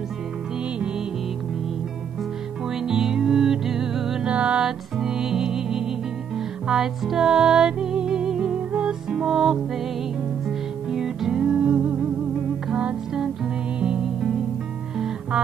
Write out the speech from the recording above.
In the evenings when you do not see. I study the small things you do constantly.